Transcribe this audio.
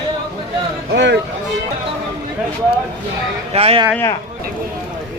અહીંયા અહીંયા.